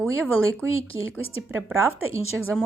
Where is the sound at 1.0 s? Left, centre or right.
Right.